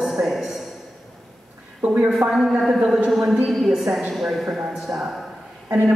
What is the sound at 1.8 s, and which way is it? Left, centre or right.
Speech, right.